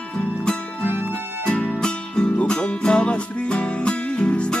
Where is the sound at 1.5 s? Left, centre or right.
Centre.